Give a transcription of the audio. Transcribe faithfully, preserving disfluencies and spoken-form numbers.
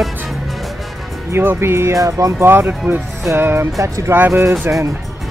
You will be uh, bombarded with um, taxi drivers and